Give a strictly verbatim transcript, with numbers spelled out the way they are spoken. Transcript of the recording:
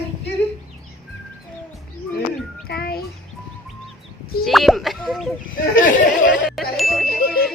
ไก่ จิ้ม